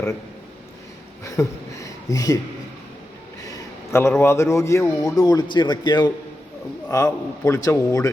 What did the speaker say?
ഈ തളർവാദ രോഗിയെ ഓട് പൊളിച്ച് ഇറക്കിയ ആ പൊളിച്ച ഓട്.